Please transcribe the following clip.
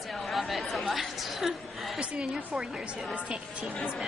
Still love it so much. Christine, in your 4 years here, this team has been